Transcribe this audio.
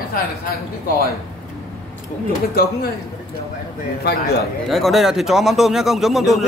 Sai là sai không cái còi, cũng chỗ cái cống ấy phanh được. Đấy, còn đây là thịt chó mắm tôm nhá, không chấm mắm tôm.